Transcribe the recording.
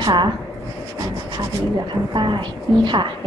คะ ภาพนี้เหลือข้างใต้นี่ค่ะ